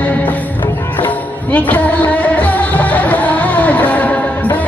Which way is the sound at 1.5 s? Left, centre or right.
Centre.